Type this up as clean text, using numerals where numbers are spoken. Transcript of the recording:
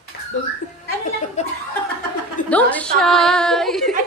Don't shy!